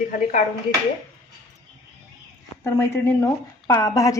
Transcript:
खाली काढून घेते. तर मैत्रिणींनो, भाजी.